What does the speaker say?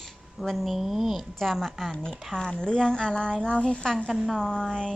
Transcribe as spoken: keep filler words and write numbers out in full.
วันนี้จะมาอ่านนิทานเรื่องอะไรเล่าให้ฟังกันหน่อย